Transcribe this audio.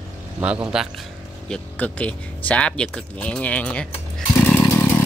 Mở công tắc, giật cực kỳ sáp, giật cực nhẹ nhàng nhé.